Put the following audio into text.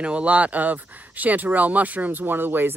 You know, a lot of chanterelle mushrooms, one of the ways